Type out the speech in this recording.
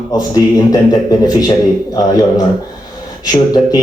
Of the intended beneficiary, Your Honor. Should the